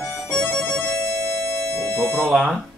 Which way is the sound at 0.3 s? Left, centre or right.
Centre.